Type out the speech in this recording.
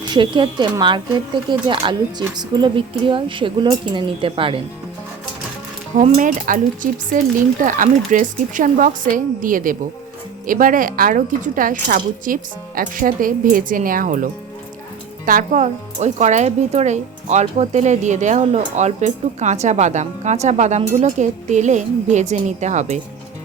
সেক্ষেত্রে মার্কেট থেকে যে আলুর চিপসগুলো বিক্রি হয় সেগুলো কিনে নিতে পারেন। হোমমেড আলুর চিপসের লিঙ্কটা আমি ডেসক্রিপশান বক্সে দিয়ে দেব। এবারে আরও কিছুটা সাবু চিপস একসাথে ভেজে নেওয়া হলো। তারপর ওই কড়াইয়ের ভিতরে অল্প তেলে দিয়ে দেওয়া হলো অল্প একটু কাঁচা বাদাম। কাঁচা বাদামগুলোকে তেলে ভেজে নিতে হবে।